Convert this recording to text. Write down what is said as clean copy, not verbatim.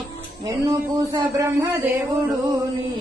వెన్నుపూస బ్రహ్మదేవుడు.